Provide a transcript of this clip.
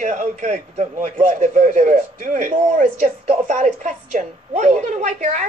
Yeah, okay, we don't like it. Right, they're very, Do it. Maura's just got a valid question. What are you going to wipe your